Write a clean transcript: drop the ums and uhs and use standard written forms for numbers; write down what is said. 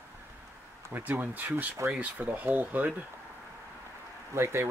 We're doing two sprays for the whole hood, like they